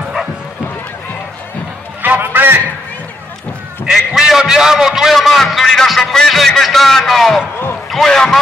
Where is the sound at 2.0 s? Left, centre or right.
Right.